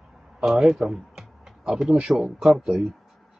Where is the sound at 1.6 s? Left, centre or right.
Centre.